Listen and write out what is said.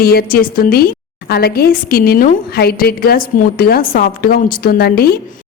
Clear చేస్తుంది. అలాగే స్కిన్ను హైడ్రేట్గా, స్మూత్గా, సాఫ్ట్గా ఉంచుతుందండి.